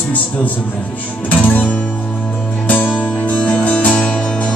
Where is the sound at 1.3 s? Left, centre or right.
Left.